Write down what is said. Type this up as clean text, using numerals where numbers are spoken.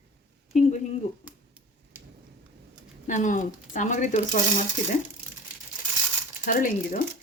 ಹಿಂಗು ಹಿಂಗು. ನಾನು ಸಾಮಗ್ರಿ ತೋರಿಸುವಾಗ ಮರ್ತಿದ್ದೆ. ಹರಳು ಹಿಂಗಿದು.